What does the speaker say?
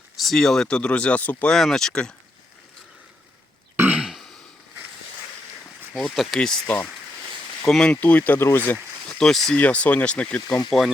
Сіяли то, друзі, з УПНочки. Ось такий стан. Коментуйте, друзі, хто сіяв соняшник від компанії.